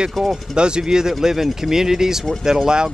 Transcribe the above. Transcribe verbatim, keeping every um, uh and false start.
Vehicle. Those of you that live in communities that allow